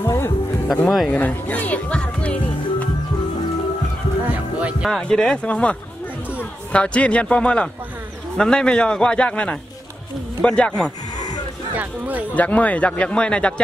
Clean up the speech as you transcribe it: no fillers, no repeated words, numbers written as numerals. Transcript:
Jak mơi kơ nai. Gi de, sơmah mơ? Thao Chin, hian po mơ la? Năm nai mê yo gua jak nai na? Bơn jak mơ? Jak mơi. Jak mơi, jak mơi nai, jak.